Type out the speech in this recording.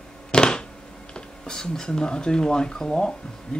Something that I do like a lot.